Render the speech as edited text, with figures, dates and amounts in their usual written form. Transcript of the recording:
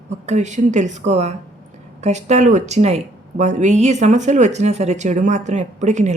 ఒక్క విషయం తెలుసుకోవా, కష్టాలు వచ్చినాయి, 1000 సమస్యలు వచ్చినా సరే చెడు మాత్రం ఎప్పటికీ.